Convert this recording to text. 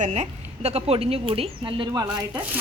തന്നെ ഇതൊക്കെ പൊടിഞ്ഞുകൂടി നല്ലൊരു വളമായിട്ട്.